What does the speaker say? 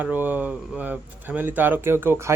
ফ্যামিলিতে আরও কেউ কেউ খায়।